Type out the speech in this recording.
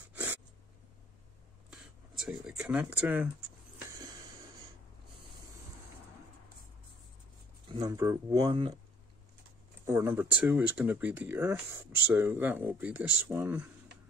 Take the connector. Number 1 or number 2 is going to be the earth, so that will be this one.